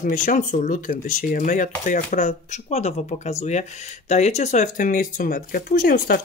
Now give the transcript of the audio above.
W miesiącu lutym wysiejemy, ja tutaj akurat przykładowo pokazuję, dajecie sobie w tym miejscu metkę, później ustawcie.